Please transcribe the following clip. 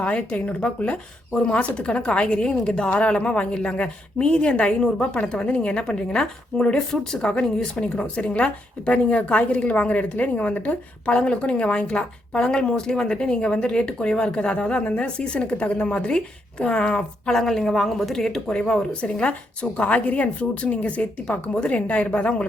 1500 ரூபாய்க்குள்ளே ஒரு மாதத்துக்கான காய்கறியை நீங்கள் தாராளமாக வாங்கிடலாங்க. மீதி அந்த 500 ரூபாய் பணத்தை வந்து நீங்கள் என்ன பண்ணுறீங்கன்னா உங்களுடைய ஃப்ரூட்ஸுக்காக நீங்கள் யூஸ் பண்ணிக்கணும், சரிங்களா? இப்போ நீங்கள் காய்கறிகள் வாங்குற இடத்துல நீங்கள் வந்துட்டு பழங்களுக்கும் நீங்கள் வாங்கிக்கலாம். பழங்கள் மோஸ்ட்லி வந்துட்டு நீங்கள் வந்து ரேட்டு குறைவாக இருக்குது. அதாவது அந்தந்த சீசனுக்கு தகுந்த மாதிரி பழங்கள் நீங்கள் வாங்கும்போது ரேட்டு குறைவாக வரும், சரிங்களா? ஸோ காய்கறி அண்ட் ஃப்ரூட்ஸும் நீங்கள் சேர்த்து பார்க்கும்போது 2000 ரூபாய் தான் உங்களுக்கு.